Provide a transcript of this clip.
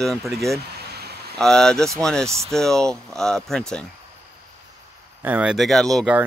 Doing pretty good. This one is still printing. Anyway, they got a little garden.